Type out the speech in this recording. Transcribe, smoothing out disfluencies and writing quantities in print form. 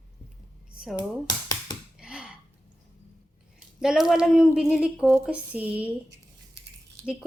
So, dalawa lang yung binili ko kasi di ko